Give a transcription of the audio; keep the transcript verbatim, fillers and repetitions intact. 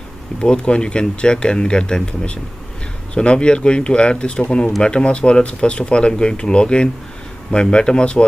Both coin you can check and get the information. So now we are going to add this token over MetaMask wallet. So first of all, I'm going to log in my MetaMask wallet.